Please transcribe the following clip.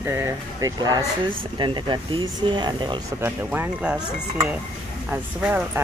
The big glasses. Then they got these here, and they also got the wine glasses here as well.